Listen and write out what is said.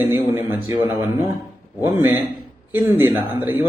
ನೀವು ನಿಮ್ಮ ಜೀವನವನ್ನು ಒಮ್ಮೆ ಇಂದಿನ ಅಂದರೆ.